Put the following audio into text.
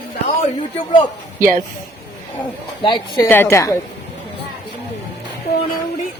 YouTube vlog. Yes. Like, share, Tata. Subscribe.